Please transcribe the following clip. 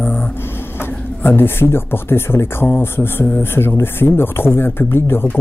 un défi de reporter sur l'écran ce genre de film, de retrouver un public, de